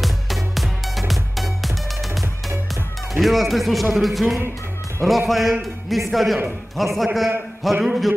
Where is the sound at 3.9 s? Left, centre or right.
Centre.